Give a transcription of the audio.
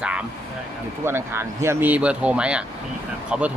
3 ใช่ครับ หยุดทุกวันอังคารเฮียมีเบอร์โทรไหมอ่ะ มีครับ ขอเบอร์โทร